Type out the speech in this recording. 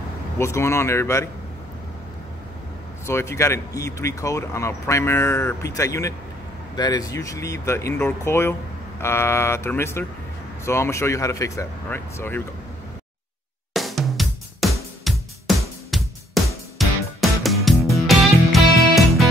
What's going on, everybody? So if you got an E3 code on a Primare Pretac unit, that is usually the indoor coil thermistor. So I'm gonna show you how to fix that. All right, so here we go.